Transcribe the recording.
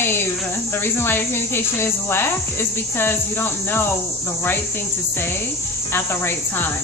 The reason why your communication is whack is because you don't know the right thing to say at the right time.